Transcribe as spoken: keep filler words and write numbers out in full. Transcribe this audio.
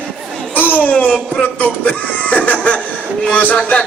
О, продукти. Може, Так, так.